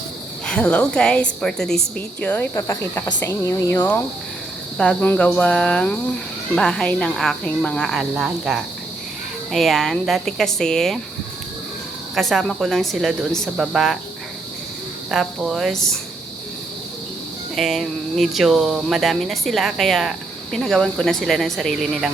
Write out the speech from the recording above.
Hello guys! For today's video, ipapakita ko sa inyo yung bagong gawang bahay ng aking mga alaga. Ayan, dati kasi kasama ko lang sila doon sa baba. Tapos, medyo madami na sila kaya pinagawan ko na sila ng sarili nilang